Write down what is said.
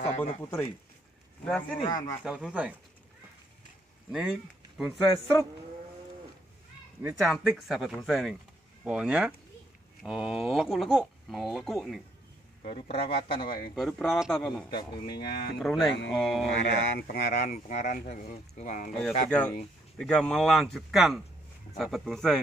Sambono Putri. Nah sini, sahabat bonsai. Ini bonsai serut. Ini cantik sahabat bonsai nih. Pohonnya lekuk-lekuk, melekuk nih. Baru perawatan Pak ini. Baru perawatan Pak. Sudah peruningan. Di peruning. Oh iya. Pengarahan. Oh iya, tiga melanjutkan sahabat bonsai.